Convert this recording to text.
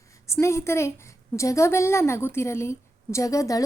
ಸ್ನೇಹಿತರೆ, ಜಗವೆಲ್ಲ ನಗುತ್ತಿರಲಿ, ಜಗದಳು.